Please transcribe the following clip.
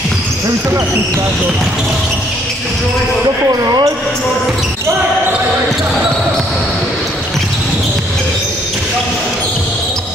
Maybe some of that piece of that though. Go for it, Roy.